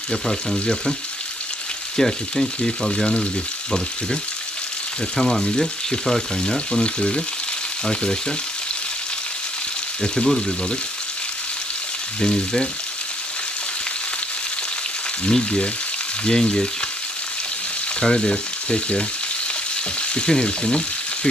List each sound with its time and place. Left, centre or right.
0.1 s frying: centre
2.0 s frying: centre
5.1 s frying: centre
10.0 s frying: centre
12.2 s frying: left
15.2 s frying: left
18.0 s frying: centre
20.0 s frying: left